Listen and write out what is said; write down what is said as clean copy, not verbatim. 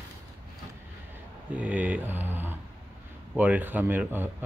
A water hammer.